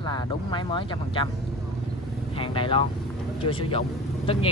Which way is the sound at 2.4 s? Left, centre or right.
Centre.